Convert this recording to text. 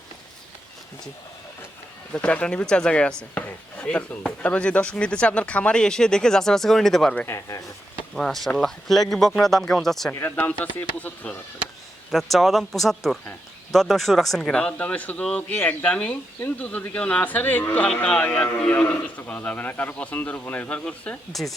জি, এটা চারটা নিবি চার জায়গায় আছে। হ্যাঁ, এই সুন্দর। তারপর যে দর্শক নিতে চায় আপনার খামারে এসে দেখে যাচাই বাছাই করে নিতে পারবে। হ্যাঁ হ্যাঁ হ্যাঁ। মাশাআল্লাহ। ফ্ল্যাগ বকনার দাম কেমন যাচ্ছেন? এটার দাম চাচ্ছি 75,000 টাকা। এটা চাওয়া দাম 75। হ্যাঁ। দর দাম শুধু রাখছেন কিনা? দর দামে শুধু কি একদামই, কিন্তু যদি কেউ না ছাড়ে একটু হালকা আর কি অসন্তুষ্ট করা যাবে না, কারো পছন্দের উপর নির্ভর করছে। জি।